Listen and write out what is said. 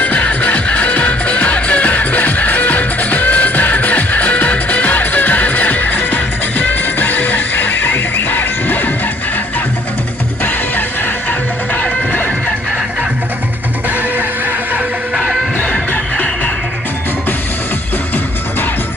(no speech)